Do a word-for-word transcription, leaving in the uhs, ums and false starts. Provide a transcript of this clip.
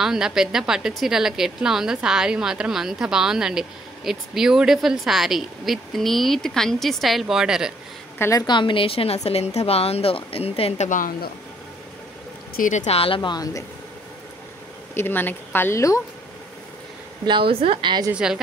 బాగుందా? పెద్ద పట్టు చీరలకు ఎట్లా ఉందో శారీ మాత్రం అంత బాగుందండి. It's beautiful saree with neat Kanchi style border. Colour combination అసలు ఎంత బాగుందో, ఎంత ఎంత బాగుందో. చీర చాలా బాగుంది. ఇది మనకి పళ్ళు, బ్లౌజ్ యాజ్ యూజువల్గా.